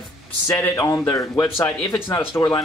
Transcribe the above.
said it on their website. If it's not a storyline